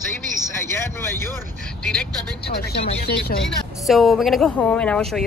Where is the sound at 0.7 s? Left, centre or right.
Centre.